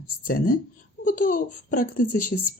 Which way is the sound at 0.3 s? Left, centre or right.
Left.